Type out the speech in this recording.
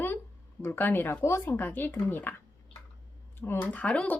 물감이라고 생각이 듭니다. 다른